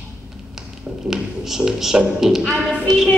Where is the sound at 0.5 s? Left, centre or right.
Centre.